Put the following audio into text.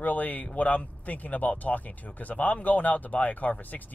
Really what I'm thinking about talking to, because if I'm going out to buy a car for 60